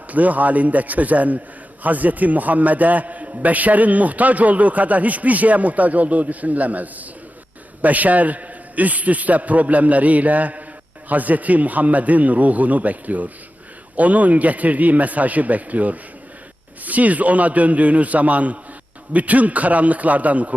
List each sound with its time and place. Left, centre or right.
0.1 s a man's voice: right